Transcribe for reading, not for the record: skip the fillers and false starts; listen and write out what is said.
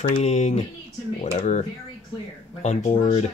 Training, whatever, on board.